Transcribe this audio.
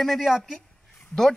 में भी आपकी दो।